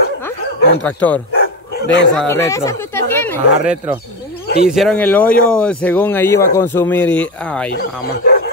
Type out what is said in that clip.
Un tractor. De esa retro. Esa que usted tiene. Ajá, retro. Y hicieron el hoyo según ahí iba a consumir y... Ay, mamá.